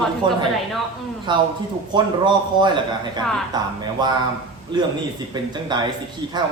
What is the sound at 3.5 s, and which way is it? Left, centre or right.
Speech, centre.